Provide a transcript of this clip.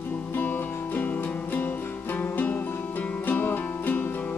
(no speech)